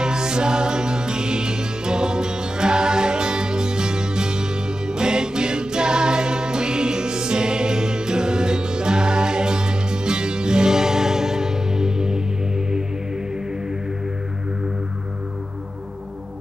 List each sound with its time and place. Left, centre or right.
0.0 s music: centre